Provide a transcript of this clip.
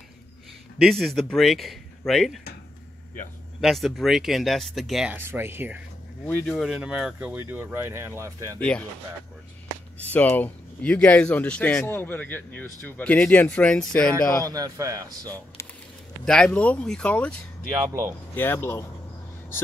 This is the brake, right? Yes. That's the brake and that's the gas right here. We do it in America. We do it right hand, left hand. They do it backwards. So you guys understand. Takes a little bit of getting used to, but Canadian friends and not going that fast. So Diablo, you call it? Diablo. Diablo.